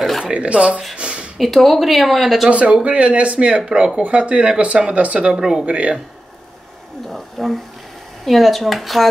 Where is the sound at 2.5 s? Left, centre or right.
Right.